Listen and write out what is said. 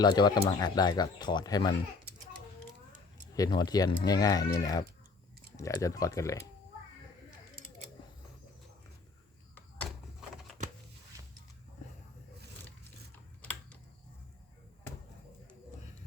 เราจะวัดกำลังอัดได้ก็ถอดให้มัน เห็นหัวเทียนง่ายๆนี่นะครับ เดี๋ยวจะถอดกันเลย